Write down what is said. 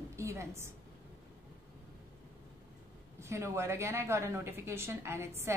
Events. You know what, again I got a notification and it said